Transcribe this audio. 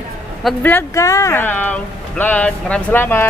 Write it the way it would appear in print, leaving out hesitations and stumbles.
Mag-vlog ka! Ciao! Vlog! Maraming salamat!